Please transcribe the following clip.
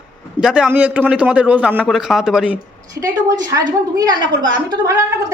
যাতে আমি একটুখানি তোমাদের রোজ রান্না করে খাওয়াতে পারি। সেটাই তো বলছি, সারা জীবন তুমিই রান্না করবা, আমি তো ভালো রান্না করতে।